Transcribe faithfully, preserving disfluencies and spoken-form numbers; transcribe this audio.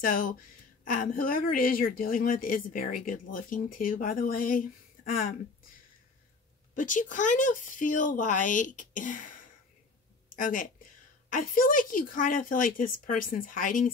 So, um, whoever it is you're dealing with is very good looking too, by the way. Um, but you kind of feel like, okay, I feel like you kind of feel like this person's hiding